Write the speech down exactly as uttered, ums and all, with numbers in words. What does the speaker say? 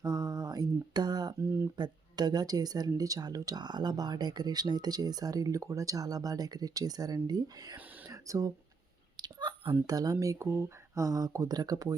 ఇంత పెద్దగా చేశారండి. చాలా చాలా బాగా డెకరేషన్ అయితే చేశారు. ఇల్లు కూడా చాలా బాగా డెకరేట్ చేశారండి. సో అంతలా మీకు కుదరకపోయి.